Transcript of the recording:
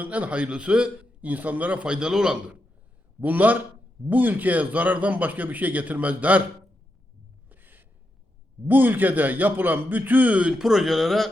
En hayırlısı insanlara faydalı olandır. Bunlar bu ülkeye zarardan başka bir şey getirmezler. Bu ülkede yapılan bütün projelere